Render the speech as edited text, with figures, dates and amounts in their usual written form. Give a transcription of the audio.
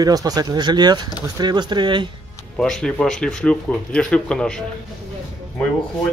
Берем спасательный жилет. Быстрее, быстрее. Пошли, пошли в шлюпку. Где шлюпка наша? Мы выходим.